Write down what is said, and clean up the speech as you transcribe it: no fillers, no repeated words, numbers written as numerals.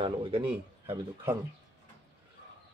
ꯑꯣꯏꯒꯅꯤ ꯍꯥꯏꯕꯗꯨ ꯈꯪꯉꯤ꯫